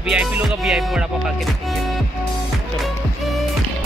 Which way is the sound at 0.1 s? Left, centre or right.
Centre.